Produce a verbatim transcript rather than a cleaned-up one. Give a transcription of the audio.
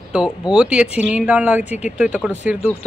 तो बहुत ही अच्छी नींद आने लग जी। कितो ही तकड़ो सिर दुख।